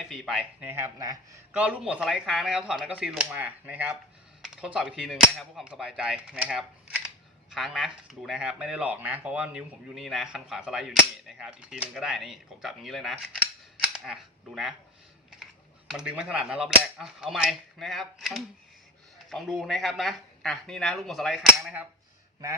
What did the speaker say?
ฟรีไปนะครับนะก็ลูกหมดสไลด์ค้างนะครับถอดแมกกาซีนลงมานะครับ ทดสอบอีกทีหนึ่งนะครับเพื่อความสบายใจนะครับ ค้างนะดูนะครับ ไม่ได้หลอกนะ เพราะว่านิ้วผมอยู่นี่นะคันขวาสไลด์อยู่นี่นะครับ อีกทีหนึ่งก็ได้นี่ผมจับอย่างนี้เลยนะ อ่ะดูนะ มันดึงไม่ถนัดนะรอบแรกเอาใหม่นะครับ ลองดูนะครับนะอ่ะนี่นะลูกหมดสไลด์ค้างนะครับ นะ